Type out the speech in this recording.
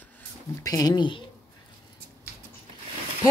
Un penny.